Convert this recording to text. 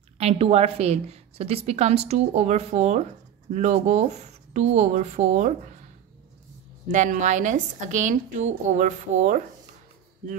and 2 are fail. So this becomes 2 over 4 log of 2 over 4, then minus again 2 over 4.